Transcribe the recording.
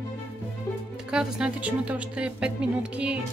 Така да знаете, че имате още 5 минутки.